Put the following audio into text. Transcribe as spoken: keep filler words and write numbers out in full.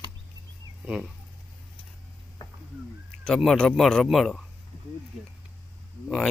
ಹ್ಞೂ, ರಬ್ ಮಾಡು, ರಬ್ ಮಾಡು, ರಬ್ ಮಾಡು.